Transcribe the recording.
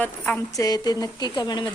आमचे ते नक्की कमेंटमध्ये.